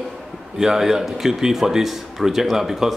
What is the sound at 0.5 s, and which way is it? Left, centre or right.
Speech, centre.